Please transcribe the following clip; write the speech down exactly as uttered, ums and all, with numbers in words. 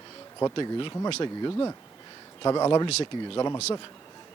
Kot da giyiyoruz, kumaş da giyiyoruz da. Tabii alabilirsek giyiyoruz, alamazsak.